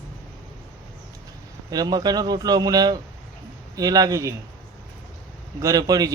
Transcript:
એટલે મકાઈનો રોટલો અમને એ લાગી જઈને ઘરે પડી.